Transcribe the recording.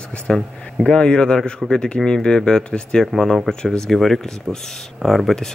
Viskas ten. Gal yra dar kažkokia tikimybė, bet vis tiek manau, kad čia visgi variklis bus. Arba tiesiog.